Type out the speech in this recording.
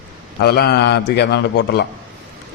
அதெல்லாம் தூக்கி அந்த போட்டுடலாம்.